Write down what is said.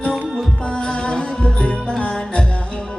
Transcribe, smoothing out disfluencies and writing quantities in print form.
ลงเมืองฟ้าจนลืมบ้านเรา